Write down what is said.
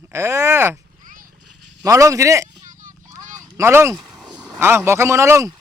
เออ นอนลงทีนี้ นอนลง เอา บอกคำมือนอนลง